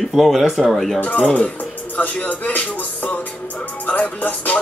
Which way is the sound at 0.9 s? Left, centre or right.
Left.